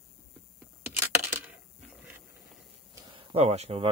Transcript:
No właśnie, uwaga.